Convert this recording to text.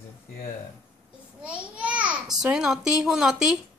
Sophia. It's right here. 谁 naughty? Who naughty?